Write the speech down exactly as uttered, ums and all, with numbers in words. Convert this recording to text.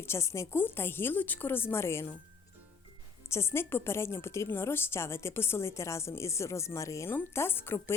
Часнику та гілочку розмарину. Часник попередньо потрібно розчавити, посолити разом із розмарином та скропити.